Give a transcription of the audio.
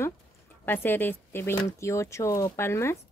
Va a ser 28 palmas.